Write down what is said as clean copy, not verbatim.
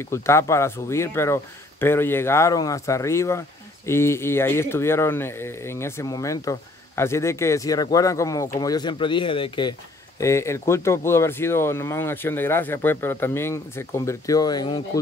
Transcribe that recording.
Dificultad para subir, pero llegaron hasta arriba y ahí estuvieron en ese momento. Así de que si recuerdan, como yo siempre dije, de que el culto pudo haber sido nomás una acción de gracia, pues, pero también se convirtió en un culto.